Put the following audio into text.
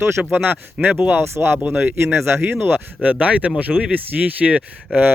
Того, щоб вона не була ослабленою і не загинула, дайте можливість їй.